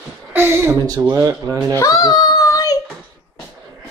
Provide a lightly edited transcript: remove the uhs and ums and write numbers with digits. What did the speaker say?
Coming to work, learning how to do.